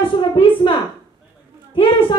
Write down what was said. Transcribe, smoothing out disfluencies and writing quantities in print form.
वर्षको बिचमा धेरै।